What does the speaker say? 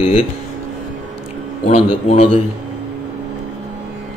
உனது.